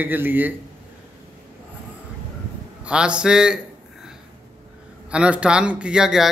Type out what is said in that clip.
के लिए आज से अनुष्ठान किया गया।